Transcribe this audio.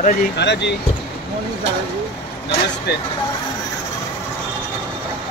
Sara ji. Sara ji. Morning Sara ji. नमस्ते।